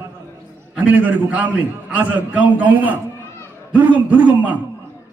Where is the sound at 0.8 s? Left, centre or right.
Right.